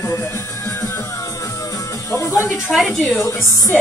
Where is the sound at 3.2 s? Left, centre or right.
Left.